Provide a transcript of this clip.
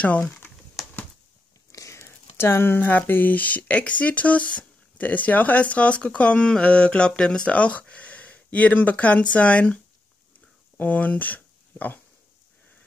Schauen. Dann habe ich Exitus. Der ist ja auch erst rausgekommen. Glaube, der müsste auch jedem bekannt sein. Und ja.